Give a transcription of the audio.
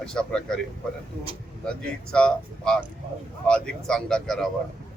अशा प्रकारे, परंतु नदीचा भाग हा अधिक चांगला करावा.